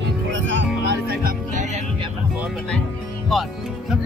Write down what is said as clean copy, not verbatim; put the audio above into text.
थोड़ा सा हमारे साइड आपको लाया जाएगा कैमरा और बताएं। और सबसे।